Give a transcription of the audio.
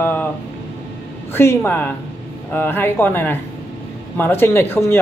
Khi mà hai cái con này này mà nó chênh lệch không nhiều.